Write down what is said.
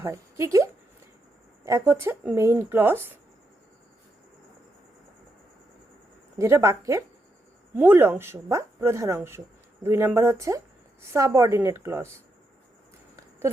হয়। কি কি? এক হচ্ছে মেইন ক্লজ, যেটা বাক্যের মূল অংশ বা প্রধান অংশ। দুই নাম্বার হচ্ছে সাবঅর্ডিনেট ক্লজ। তো।